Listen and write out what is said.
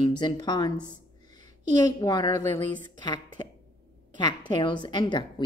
And ponds. He ate water lilies, cattails, and duckweed.